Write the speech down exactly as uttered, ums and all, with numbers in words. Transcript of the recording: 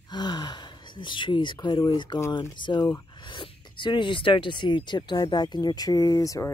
Ah, this tree is quite a ways gone. So as soon as you start to see tip dieback in your trees or